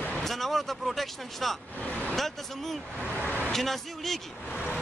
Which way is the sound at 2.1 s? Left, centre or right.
Centre.